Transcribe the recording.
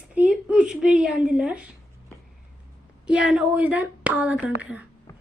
City'yi 3-1 yendiler. Yani o yüzden ağla kanka.